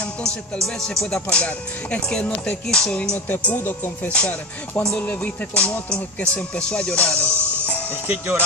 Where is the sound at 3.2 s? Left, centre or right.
Left.